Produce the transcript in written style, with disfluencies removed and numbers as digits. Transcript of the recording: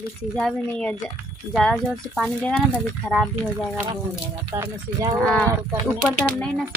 सीझा भी नहीं है, ज़्यादा जोर से पानी देगा ना तभी खराब भी हो जाएगा। हो जाएगा। तर में सीझा हुआ हाँ, ऊपर तरफ नहीं ना।